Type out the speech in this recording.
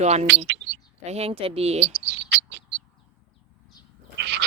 รนี่ก็แฮ่งจะดี